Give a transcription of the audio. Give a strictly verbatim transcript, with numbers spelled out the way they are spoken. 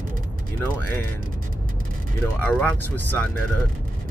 You know, and, you know, I rocks with Sa Neter.